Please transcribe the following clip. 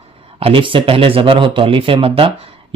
अलिफ से पहले ज़बर हो तो अलिफ मद्दा।